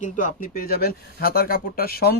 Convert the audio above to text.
কিন্তু আপনি পেয়ে যাবেন হাতার কাপড়টা।